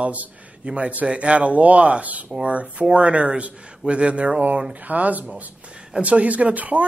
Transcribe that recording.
you might say, at a loss or foreigners within their own cosmos. And so he's going to talk